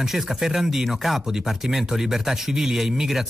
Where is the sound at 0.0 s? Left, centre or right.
Centre.